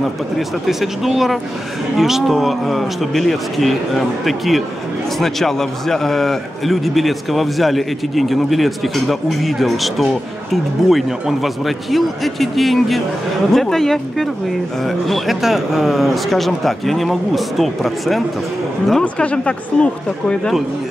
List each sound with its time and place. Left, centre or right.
0.4 s a man's voice: centre
19.2 s speech: centre